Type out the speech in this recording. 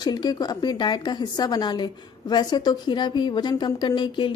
छिलके को अपनी डाइट का हिस्सा बना लें। वैसे तो खीरा भी वजन कम करने के